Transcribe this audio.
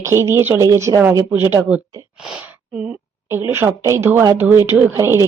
রেখেই দিয়ে চলে গেছিলাম আগে পুজোটা করতে। এগুলো সবটাই ধোয়া, ধুয়ে টুয়ে ওখানেই।